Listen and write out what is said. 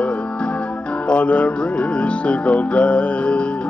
on every single day.